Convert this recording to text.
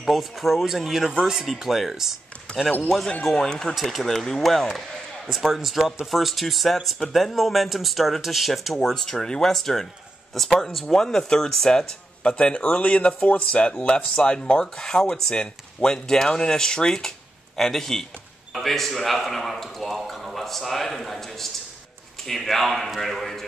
Both pros and university players, and it wasn't going particularly well. The Spartans dropped the first two sets, but then momentum started to shift towards Trinity Western. The Spartans won the third set, but then early in the fourth set, left side Mark Howitson went down in a shriek and a heap. Basically what happened, I went up to block on the left side, and I just came down and right away